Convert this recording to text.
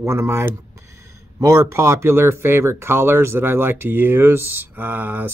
One of my more popular favorite colors that I like to use.